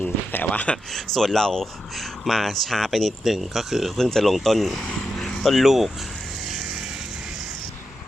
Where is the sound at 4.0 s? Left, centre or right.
Centre.